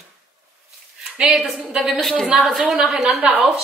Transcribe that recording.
Nee, wir müssen uns so nacheinander.